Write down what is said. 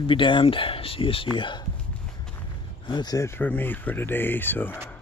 Be damned. See ya, see ya. That's it for me for today, so.